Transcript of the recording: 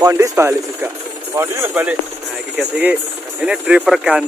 Pondis balik juga. Pondis wis balik. Nah, iki guys, ini driver.